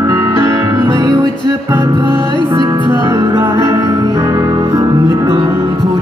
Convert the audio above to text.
ไม่ว่าจะเปิดเผยสักเท่าไร เมื่อต้องพูด